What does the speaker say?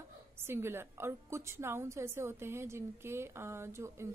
Singular. और कुछ nouns ऐसे होते हैं जिनके जो